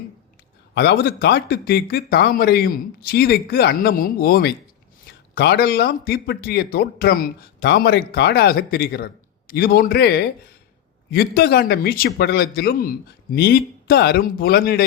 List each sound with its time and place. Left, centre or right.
0.7 s speech: left